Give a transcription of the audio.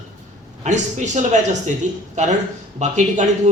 आणि special batch असते ती, कारण बाकी ठिकाणी तुम्ही.